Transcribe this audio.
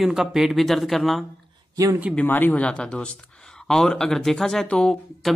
उनका पेट भी दर्द करना, ये उनकी बीमारी हो जाता है दोस्त। और अगर देखा जाए तो।